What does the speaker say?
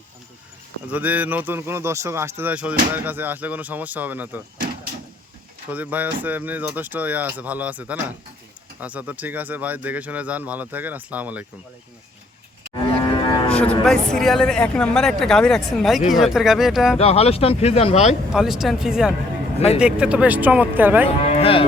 যদি নতুন কোনো দর্শক আসতে চায় সজীব ভাইয়ের কাছে আসলে কোনো সমস্যা হবে না তো? সজীব ভাই হচ্ছে এমনি যথেষ্ট ইয়া আছে, ভালো আছে, তাই না? আচ্ছা, তো ঠিক আছে ভাই, দেখে শুনে যান, ভালো থাকেন, আসসালামু আলাইকুম। সজীব ভাই, সিরিয়ালের 1 নম্বরে একটা গাভী রাখছেন ভাই, কি জাতের গাভী এটা? এটা হলস্টাইন ফ্রিজিয়ান ভাই। হলস্টাইন ফ্রিজিয়ান ভাই, দেখতে তো বেশ চমৎকার ভাই। হ্যাঁ।